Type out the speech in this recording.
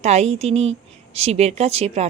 তাই তিনি শিবের কাছে।